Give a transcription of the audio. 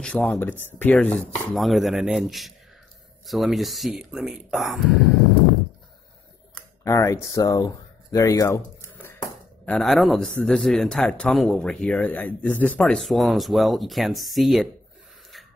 Long, but it appears it's longer than an inch. So let me just see. Let me. All right, so there you go. And I don't know, there's an entire tunnel over here. This part is swollen as well. You can't see it.